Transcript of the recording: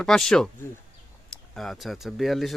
500। জি। আচ্ছা আচ্ছা, 42।